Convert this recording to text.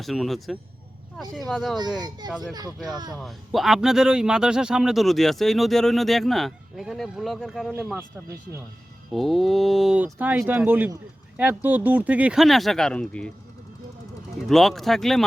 আসেন মনে হচ্ছে। আসি মাঝে মাঝে, কাজের খোপে আসা হয়। ও, আপনাদের ওই মাদ্রাসার সামনে তো নদী আছে, এই নদী আর ওই নদী এক না? এখানে ব্লকের কারণে মাছটা বেশি হয়। ও তাই তো আমি বলি এত দূর থেকে এখানে আসা কারণ কি? ব্লক থাকলে।